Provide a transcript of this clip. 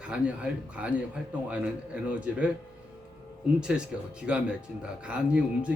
간이 활동하는 에너지를 웅체시켜서 기가 막힌다. 간이